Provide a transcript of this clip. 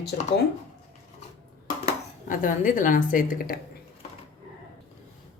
வச்சுருக்கோம். அதை வந்து இதில் நான் சேர்த்துக்கிட்டேன்.